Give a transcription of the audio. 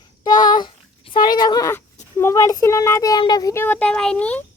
তো সরি, যখন মোবাইল ছিল না তাই আমরা ভিডিও করতে পারিনি।